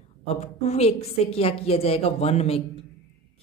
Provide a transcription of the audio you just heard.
अब 2x से क्या किया जाएगा, 1 में।